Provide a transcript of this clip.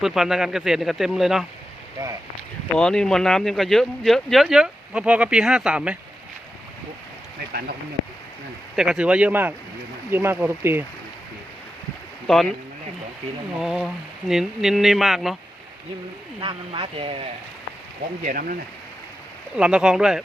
พืชพันธุ์ทางการเกษตรนี่ก็เต็มเลยเนาะ ก็ อ๋อนี่มวลน้ำนี่ก็เยอะเยอะเยอะเยอะพอๆกับปี53ไหม ไม่ปั่นดอกมันเนี่ยนั่น แต่ก็ถือว่าเยอะมาก เยอะมาก เยอะมากกว่าทุกปี ตอน มันแรก2 ปีแล้ว อ๋อนี่มากเนาะ นี่มันน้ำมันมาแต่ของเหี่ยน้ำนั่นน่ะ ลำตะคองด้วย